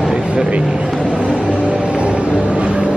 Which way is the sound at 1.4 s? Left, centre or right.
Right.